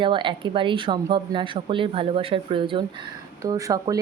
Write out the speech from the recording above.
যাওয়া একেবারেই সম্ভব না, সকলের ভালোবাসার প্রয়োজন। তো সকলে।